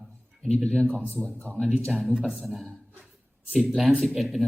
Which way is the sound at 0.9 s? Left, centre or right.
Right.